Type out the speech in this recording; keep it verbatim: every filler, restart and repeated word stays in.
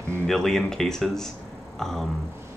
million cases. Um,